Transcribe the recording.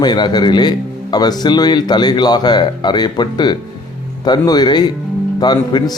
நகரிலே அவர் சிலுவையில் தலைகீழாக அறையப்பட்டு தன்னுயிரை தான் பின்.